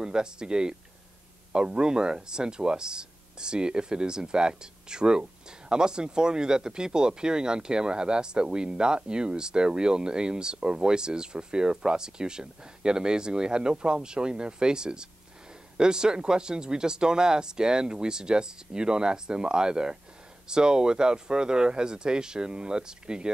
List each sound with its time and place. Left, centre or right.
0.0 s speech: right